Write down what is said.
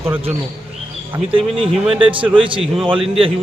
করার জন্য। আমি তো এমনি হিউম্যান রাইটসে রয়েছি, অল ইন্ডিয়া।